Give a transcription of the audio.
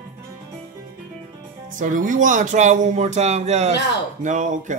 So do we want to try one more time, guys? No. No? Okay.